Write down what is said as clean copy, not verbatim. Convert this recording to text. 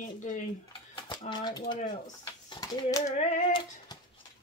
Can't do. All right, what else? Spirit.